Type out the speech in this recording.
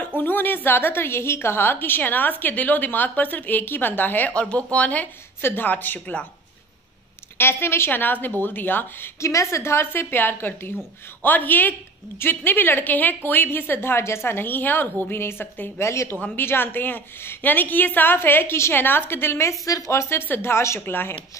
उन्होंने ज्यादातर यही कहा कि शहनाज के दिलो दिमाग पर सिर्फ एक ही बंदा है और वो कौन है? सिद्धार्थ शुक्ला। ऐसे में शहनाज ने बोल दिया कि मैं सिद्धार्थ से प्यार करती हूँ और ये जितने भी लड़के हैं कोई भी सिद्धार्थ जैसा नहीं है और हो भी नहीं सकते। वेल, ये तो हम भी जानते हैं। यानी कि ये साफ है कि शहनाज के दिल में सिर्फ और सिर्फ सिद्धार्थ शुक्ला हैं।